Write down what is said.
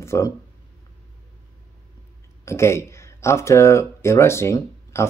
Confirm. Okay, after erasing,